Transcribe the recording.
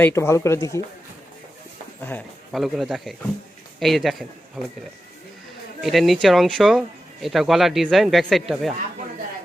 একটু ভালো করে দেখি। হ্যাঁ, ভালো করে দেখাই। এই যে দেখেন ভালো করে, এটা নিচের অংশ, এটা গলার ডিজাইন, ব্যাক সাইডটা ভাইয়া।